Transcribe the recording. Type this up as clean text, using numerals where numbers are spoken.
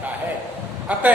है। अतः।